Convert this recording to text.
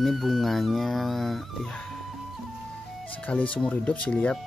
Ini bunganya ya sekali seumur hidup sih lihat.